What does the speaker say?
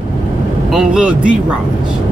On Lil D-Raj.